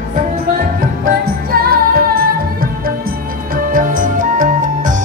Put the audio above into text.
Semakin menjadi.